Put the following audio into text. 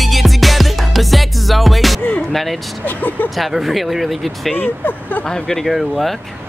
Get together, but sex is always managed to have a really, really good feed. I've got to go to work.